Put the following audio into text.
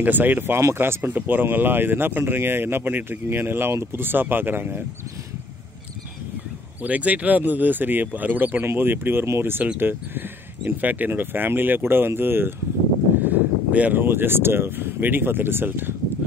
எங்கள் சைடு ஃபார்மை கிராஸ் பண்ணிட்டு போகிறவங்கெல்லாம் இது என்ன பண்ணுறீங்க, என்ன பண்ணிகிட்ருக்கீங்கன்னு எல்லாம் வந்து புதுசாக பார்க்குறாங்க. ஒரு எக்ஸைட்டடாக இருந்தது. சரி, இப்போ அறுவடை பண்ணும்போது எப்படி வருமோ result. In fact என்னோடய ஃபேமிலியிலே கூட வந்து they are no just waiting for the result.